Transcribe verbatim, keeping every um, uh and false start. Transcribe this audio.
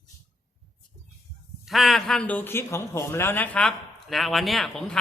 ถ้าท่านดูคลิปของผมแล้วนะครับนะวันเนี้ยผมทำ